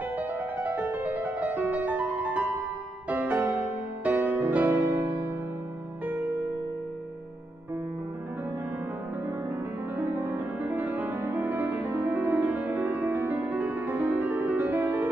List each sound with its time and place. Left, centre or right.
0.2 s music: right
9.9 s music: right